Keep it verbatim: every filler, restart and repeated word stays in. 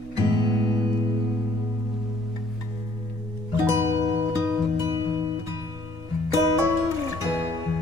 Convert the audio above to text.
(no speech)